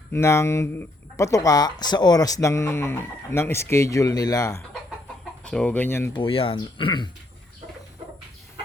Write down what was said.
Ng patuka sa oras ng schedule nila. So ganyan po 'yan.